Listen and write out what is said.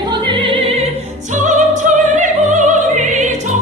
하네. 삼천리.